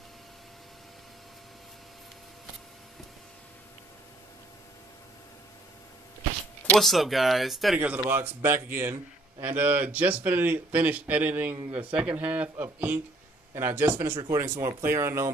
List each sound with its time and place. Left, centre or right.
6.8 s speech: centre
7.7 s speech: right
8.1 s speech: right
8.5 s speech: right
9.4 s speech: right
13.6 s speech: right